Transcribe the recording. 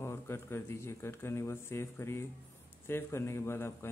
और कट कर दीजिए। कट करने के बाद सेव करिए। सेव करने के बाद आपका।